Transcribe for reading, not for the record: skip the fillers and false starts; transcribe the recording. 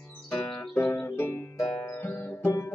(no speech)